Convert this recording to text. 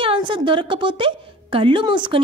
Answer దొరక్కపోతే కళ్ళు మూసుకొని.